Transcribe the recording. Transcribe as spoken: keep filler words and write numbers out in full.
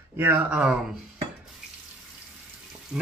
Yeah, um...